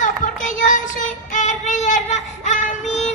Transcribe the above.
Porque yo soy el rey del rap, a mí.